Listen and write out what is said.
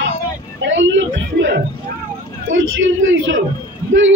Oldi qismi 300 ming so'm.